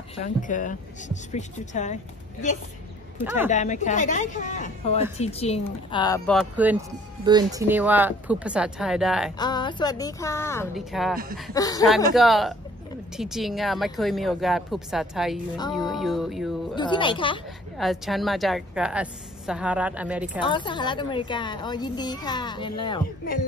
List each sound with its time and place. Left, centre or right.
0.1 s speech: left
3.2 s speech: centre
3.4 s a woman's voice: left; by 9.3 s centre
9.4 s a child's voice: centre
11.5 s a child's voice: centre
12.2 s a woman's voice: centre
16.7 s a child's voice: centre
17.7 s a woman's voice: centre
20.4 s a child's voice: centre